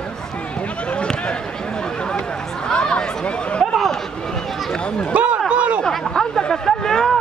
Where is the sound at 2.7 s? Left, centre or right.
Left.